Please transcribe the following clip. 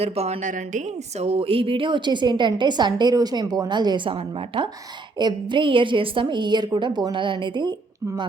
అందరు బాగున్నారండి. సో ఈ వీడియో వచ్చేసి ఏంటంటే సండే రోజు మేము బోనాలు చేసామన్నమాట. ఎవ్రీ ఇయర్ చేస్తాం. ఈ ఇయర్ కూడా బోనాలు అనేది మా